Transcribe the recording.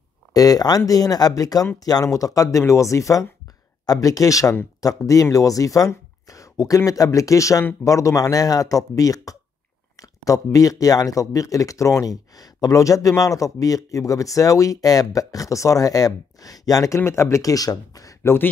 عندي هنا applicant يعني متقدم لوظيفة، application تقديم لوظيفة، وكلمة application برضو معناها تطبيق، تطبيق يعني تطبيق إلكتروني. طب لو جت بمعنى تطبيق يبقى بتساوي app، اختصارها app. يعني كلمة application لو تيجي.